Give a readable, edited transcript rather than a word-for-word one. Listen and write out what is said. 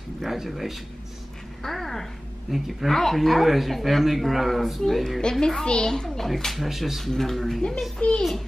Congratulations. Thank you. Pray for you as your family grows. May you Let me see. Make precious memories. Let me see.